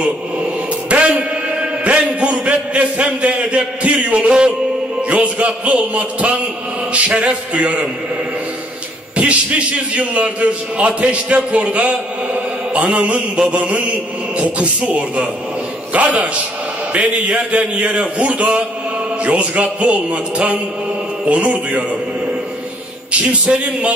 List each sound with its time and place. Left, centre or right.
0.8 s a sound: right
5.1 s a man's voice: right
9.9 s a man's voice: right
23.4 s a man's voice: right